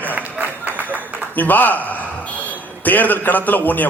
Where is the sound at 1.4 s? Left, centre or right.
Left.